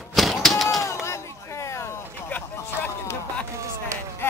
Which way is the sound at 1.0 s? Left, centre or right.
Left.